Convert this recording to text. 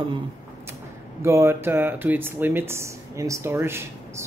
got to its limits in storage.